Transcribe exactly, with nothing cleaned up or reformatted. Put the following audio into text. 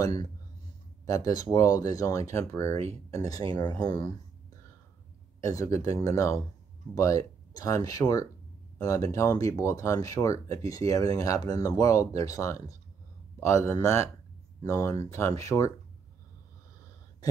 That this world is only temporary and this ain't our home is a good thing to know. But time's short, and I've been telling people time's short. If you see everything happening in the world, there's signs. Other than that, no one, time's short.